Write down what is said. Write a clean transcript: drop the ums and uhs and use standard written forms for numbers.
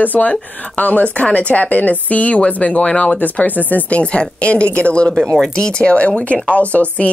This one. Let's kind of tap in to see what's been going on with this person since things have ended, get a little bit more detail, and we can also see